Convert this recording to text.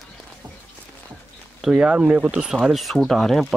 तो यार मेरे को तो सारे सूट आ रहे हैं।